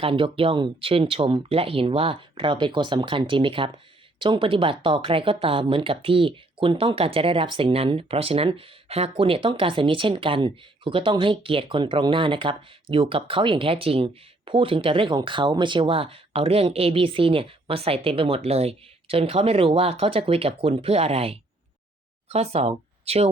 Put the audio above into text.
การยกย่อง ชื่นชม และเห็นว่าเราเป็นคนสำคัญจริงไหมครับ จงปฏิบัติต่อใครก็ตามเหมือนกับที่คุณต้องการจะได้รับสิ่งนั้น เพราะฉะนั้นหากคุณเนี่ยต้องการสิ่งนี้เช่นกัน คุณก็ต้องให้เกียรติคนตรงหน้านะครับ อยู่กับเขาอย่างแท้จริง พูดถึงแต่เรื่องของเขาไม่ใช่ว่าเอาเรื่อง A B C เนี่ยมาใส่เต็มไปหมดเลย จนเขาไม่รู้ว่าเขาจะคุยกับคุณเพื่ออะไร ข้อ 2 เชื่อ